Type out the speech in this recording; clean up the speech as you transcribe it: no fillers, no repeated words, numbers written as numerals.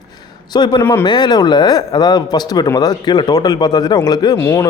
So இப்போ நம்ம மேலே உள்ள, அதாவது ஃபஸ்ட் பெட்ரூம், அதாவது கீழே டோட்டல் பார்த்தாச்சுன்னா உங்களுக்கு 3.